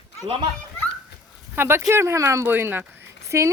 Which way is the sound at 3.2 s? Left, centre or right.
Right.